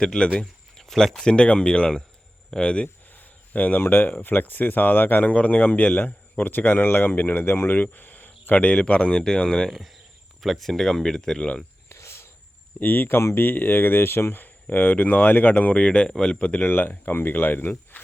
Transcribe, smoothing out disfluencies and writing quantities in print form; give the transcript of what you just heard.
എടുത്തിട്ടുള്ളത് ഫ്ലെക്സിന്റെ കമ്പികളാണ്. അതായത് നമ്മുടെ ഫ്ലെക്സ് സാധാ കനം കുറഞ്ഞ കമ്പിയല്ല, കുറച്ച് കനമുള്ള കമ്പി തന്നെയാണ്. ഇത് നമ്മളൊരു കടയിൽ പറഞ്ഞിട്ട് അങ്ങനെ ഫ്ലെക്സിന്റെ കമ്പി എടുത്തിട്ടുള്ളതാണ്. ഈ കമ്പി ഏകദേശം ഒരു 4 കടമുറിയുടെ വലുപ്പത്തിലുള്ള കമ്പികളായിരുന്നു.